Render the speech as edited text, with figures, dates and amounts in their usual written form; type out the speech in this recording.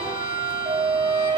(no speech)